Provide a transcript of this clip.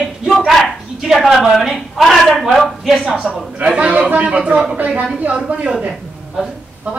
यो क्रियाकलाप भयो भने अराजक भयो, देश चाहिँ असफल हुन्छ। हजुर।